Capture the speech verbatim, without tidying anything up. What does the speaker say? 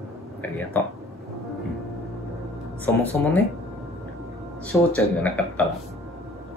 ありがとう。うん、そもそもね、翔ちゃんじゃなかったら。